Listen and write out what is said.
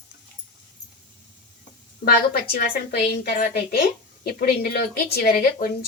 బాగా పచ్చివాసన పోయిన తర్వాత అయితే ఇప్పుడు ఇందులోకి చివరిగా కొంచెం.